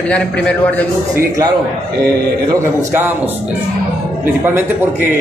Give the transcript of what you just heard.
Terminar en primer lugar del grupo. Sí, claro, es lo que buscábamos, principalmente porque.